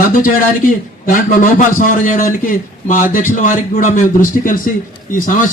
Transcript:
రద్దు చేయడానికి, దాంట్లో లోపాలు సవరణ చేయడానికి మా అధ్యక్షుల వారికి కూడా మేము దృష్టి కలిసి ఈ సమస్య.